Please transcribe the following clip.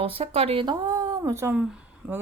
옷 색깔이 너무 좀.